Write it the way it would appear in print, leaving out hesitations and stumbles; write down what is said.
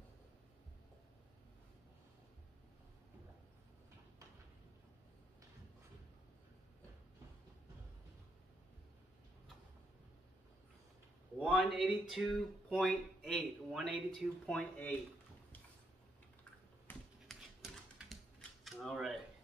182.8, 182.8. All right.